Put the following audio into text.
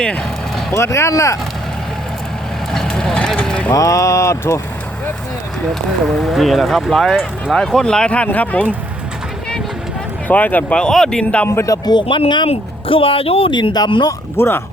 เปิดงานละ อ๋อโถ นี่แหละครับหลายหลายคนหลายท่านครับผม ซอยกันไปโอ้ดินดำเป็นตะปลูกมันงาม คือว่าอยู่ดินดำเนาะพูดอ่ะ